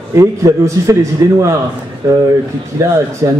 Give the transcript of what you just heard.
Et qu'il avait aussi fait Les Idées Noires, qu'il a, c'est un